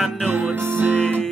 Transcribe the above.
I know what to say.